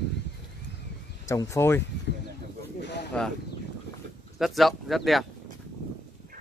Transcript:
Trồng phôi. Và rất rộng, rất đẹp.